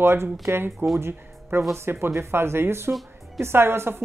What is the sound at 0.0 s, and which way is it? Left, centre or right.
A woman's voice, right.